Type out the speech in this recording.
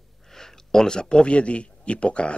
On zapovijedi i pokaza.